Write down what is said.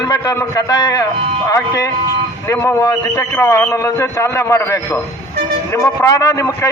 Helmet ಅನ್ನು ಕಡ್ಡಾಯ ಹಾಕಿ ನಿಮ್ಮ ದ್ವಿಚಕ್ರ ವಾಹನವನ್ನು ಚಾಲನೆ ಮಾಡಬೇಕು. ನಿಮ್ಮ ಪ್ರಾಣ ನಿಮ್ಮ ಕೈ.